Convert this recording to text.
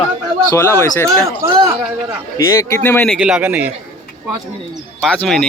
16 भैंसे आहेत का? ये कितने महीने की लागन है ये? 5 महीने की. 5 महीने.